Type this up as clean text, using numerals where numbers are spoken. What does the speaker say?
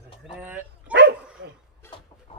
그래.